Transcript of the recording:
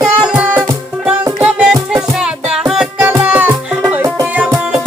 কালা, রং জমেছে সাদা কালা, হইতি আমার।